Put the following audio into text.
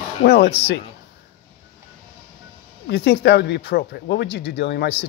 Well, let's see. You think that would be appropriate? What would you do, Dylan, in my situation?